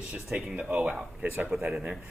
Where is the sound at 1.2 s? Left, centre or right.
Right.